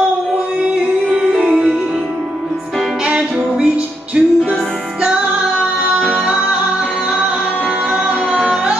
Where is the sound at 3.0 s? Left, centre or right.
Centre.